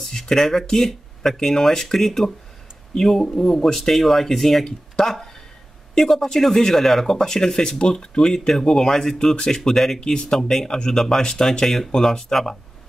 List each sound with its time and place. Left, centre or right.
0.0 s a woman's voice: centre